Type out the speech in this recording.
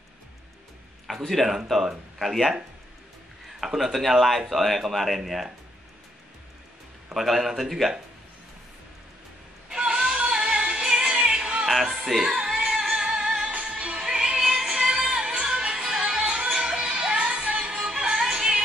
Aku sudah nonton. Kalian? Aku nontonnya live soalnya kemarin ya. Apa kalian nonton juga? Asik.